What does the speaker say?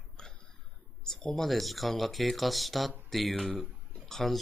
そこまで時間が経過したっていう感じ。